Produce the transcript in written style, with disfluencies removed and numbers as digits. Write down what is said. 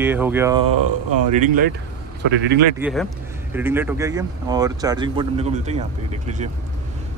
ये हो गया reading light, sorry reading light ये है, रीडिंग लाइट हो गया ये। और चार्जिंग पॉइंट अपने को मिलते हैं यहाँ पे, देख लीजिए।